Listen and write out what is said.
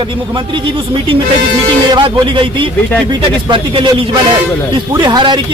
मुख्यमंत्री जी भी उस मीटिंग में थे जिस मीटिंग में ये बात बोली गई थी कि बीटेक इस भर्ती के लिए एलिजिबल है। इस पूरी हायरार्की।